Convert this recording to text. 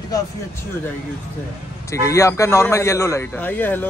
काफ़ी अच्छी हो जाएगी उससे। ठीक है, ये आपका normal yellow light है। हाँ, ये येलो।